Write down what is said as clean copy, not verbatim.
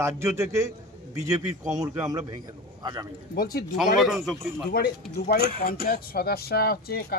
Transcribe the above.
রাজ্য থেকে বিজেপির কোমরকে আমরা ভেঙে দেবো আগামী দিনে। বলছি সংগঠন শক্তির মাধ্যমে। দুবারের পঞ্চায়েত সদস্য হচ্ছে।